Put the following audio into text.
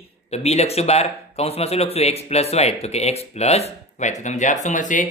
તો બી લખશું બાર, કૌંસમાં શું લખશું? X plus Y, તો કે x plus Y. તો તમને જવાબ શું મળશે?